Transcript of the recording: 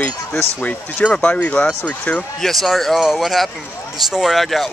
This week. Did you have a bye week last week too? Yes, sir. What happened, the story I got